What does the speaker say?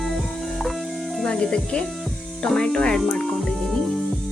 ಇವಾಗ ಇದಕ್ಕೆ tomato add ಮಾಡ್ಕೊಂಡಿದ್ದೀನಿ.